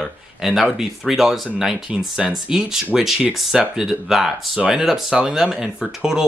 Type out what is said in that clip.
And that would be $3.19 each, which he accepted that. So I ended up selling them, and for total